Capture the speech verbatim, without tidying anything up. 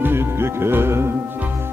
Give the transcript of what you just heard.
ניט געקענט.